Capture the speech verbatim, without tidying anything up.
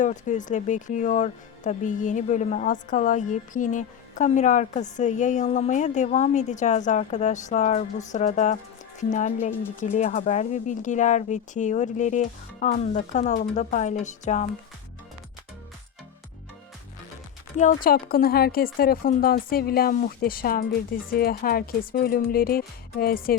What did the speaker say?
Dört gözle bekliyor. Tabii yeni bölüme az kala yepyeni kamera arkası yayınlamaya devam edeceğiz arkadaşlar. Bu sırada finalle ilgili haber ve bilgiler ve teorileri anında kanalımda paylaşacağım. Yalı Çapkını herkes tarafından sevilen muhteşem bir dizi. Herkes bölümleri ve